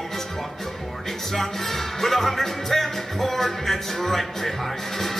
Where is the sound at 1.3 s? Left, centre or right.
Centre.